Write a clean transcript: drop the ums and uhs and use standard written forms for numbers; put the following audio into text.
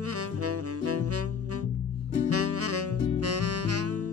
(no speech)